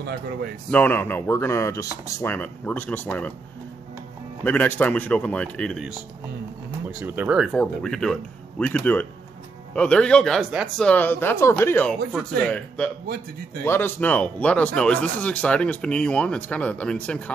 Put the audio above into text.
Not go to waste. No, no, no. We're going to just slam it. We're just going to slam it. Maybe next time we should open like 8 of these. Like, see what they're very affordable. We could do it. We could do it. Oh, there you go, guys. That's our video for today. What did you think? Let us know. Let us know. Is this as exciting as Panini One? It's kind of, I mean, same